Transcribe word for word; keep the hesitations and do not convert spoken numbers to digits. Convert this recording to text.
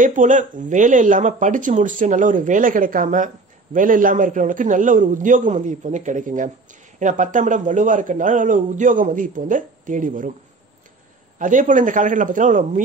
அதே போல் வேலை இல்லாமல் படித்து முடிச்சுட்டு நல்ல ஒரு வேலை கிடைக்காம வேலை இல்லாமல் இருக்கிறவங்களுக்கு நல்ல ஒரு உத்தியோகம் வந்து இப்போ வந்து கிடைக்குங்க. ஏன்னா பத்தாம் இடம் வலுவாக இருக்கிறதுனால நல்ல ஒரு உத்தியோகம் வந்து இப்போ வந்து தேடி வரும். அதே போல் இந்த காலகட்டத்தில் பார்த்தீங்கன்னா.